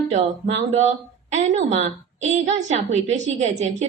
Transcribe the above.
တော်၊မောင်တော၊အမ်းတို့မှာ AA ကရှာဖွေတွေ့ရှိခဲ့ခြင်းဖြစ်။